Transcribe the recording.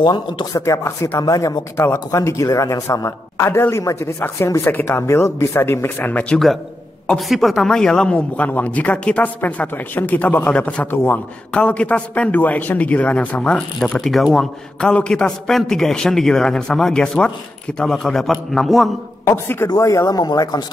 Uang untuk setiap aksi tambahan yang mau kita lakukan di giliran yang sama. Ada 5 jenis aksi yang bisa kita ambil, bisa di mix and match juga. Opsi pertama ialah mengumpulkan uang. Jika kita spend satu action, kita bakal dapat satu uang. Kalau kita spend dua action di giliran yang sama, dapat tiga uang. Kalau kita spend tiga action di giliran yang sama, guess what? Kita bakal dapat 6 uang. Opsi kedua ialah memulai konstruksi.